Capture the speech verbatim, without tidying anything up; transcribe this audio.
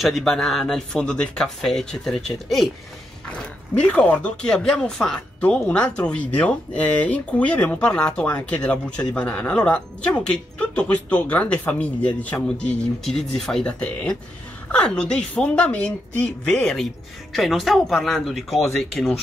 Di banana, il fondo del caffè, eccetera eccetera. E mi ricordo che abbiamo fatto un altro video eh, in cui abbiamo parlato anche della buccia di banana. Allora, diciamo che tutto questo grande famiglia, diciamo, di utilizzi fai da te hanno dei fondamenti veri, cioè non stiamo parlando di cose che non